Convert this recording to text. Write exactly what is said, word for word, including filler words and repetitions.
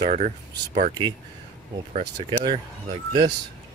Starter, Sparky, will press together like this.